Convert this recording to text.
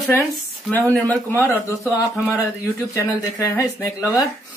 Friends, मैं हूं निर्मल कुमार और दोस्तों आप हमारा यूट्यूब चैनल देख रहे हैं स्नेक लवर।